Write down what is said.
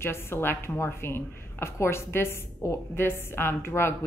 Just select morphine. Of course, this drug